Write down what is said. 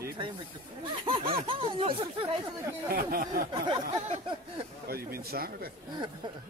No, it's for special occasion. Oh, you mean Saturday?